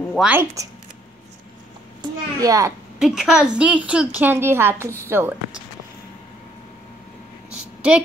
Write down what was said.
White? Yeah, because these two candy have to sew it. Stick.